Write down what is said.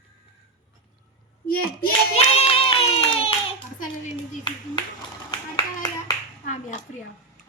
അവസാനം വീണ്ടും ജയിച്ചിരിക്കുന്നു. അടുത്ത ആളാരാ? ആ, മിയാസ്പ്രിയ.